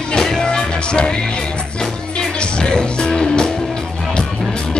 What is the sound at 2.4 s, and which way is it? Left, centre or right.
Music, centre.